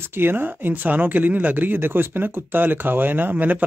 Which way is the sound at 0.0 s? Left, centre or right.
Right.